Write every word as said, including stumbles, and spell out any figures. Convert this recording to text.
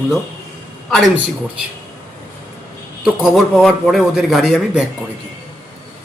RMC করছে। তো খবর পাওয়ার পরে ওদের গাড়ি আমি ব্যাক করে দিই।